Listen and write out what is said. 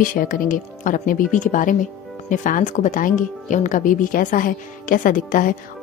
Share करेंगे और अपने बेबी के बारे में अपने फैंस को बताएंगे कि उनका बेबी कैसा है, कैसा दिखता है।